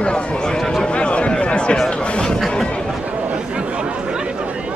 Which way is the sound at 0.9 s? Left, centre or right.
Left.